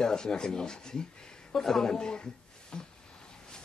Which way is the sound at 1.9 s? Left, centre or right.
Centre.